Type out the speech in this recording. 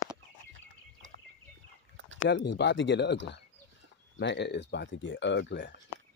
Tell you, it's about to get ugly. Man, it is about to get ugly.